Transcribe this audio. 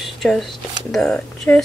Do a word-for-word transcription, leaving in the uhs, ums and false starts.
Just the gist.